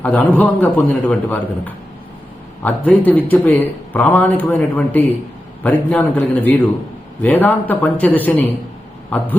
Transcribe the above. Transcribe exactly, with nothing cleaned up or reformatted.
అది అనుభవంగా పొందినటువంటి వారు కనుక అద్వైత విద్యపై ప్రామాణికమైనటువంటి పరిజ్ఞానం కలిగిన వీరు వేదాంత పంచదశని అద్భుత.